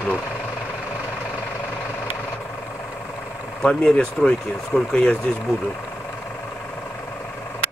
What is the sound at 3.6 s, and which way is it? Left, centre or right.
Speech, centre.